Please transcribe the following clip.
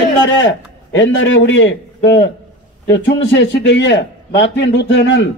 옛날에 우리 중세 시대에 마틴 루터는.